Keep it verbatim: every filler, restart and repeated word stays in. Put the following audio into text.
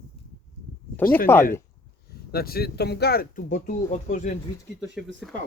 To niech Jeszcze nie. pali. Znaczy tą gar, tu, bo tu otworzyłem drzwiczki, to się wysypało.